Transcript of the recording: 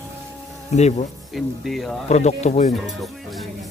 Hindi po. Hindi ah. Produkto po yun. Produkto yun.